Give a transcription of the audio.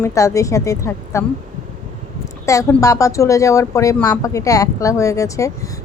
আমি তাদের সাথেই থাকতাম। তো এখন বাবা চলে যাওয়ার পরে মা পাখিটা একলা হয়ে গেছে।